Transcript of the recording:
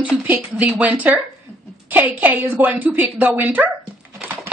To pick the winter. KK is going to pick the winter.